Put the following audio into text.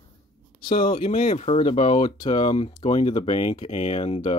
So you may have heard about going to the bank and